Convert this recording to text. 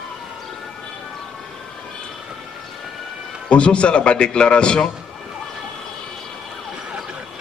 Ozosala ba déclaration.